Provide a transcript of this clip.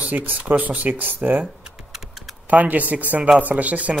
X kosinus x-dir. Tangens x-in də açılışı sinus.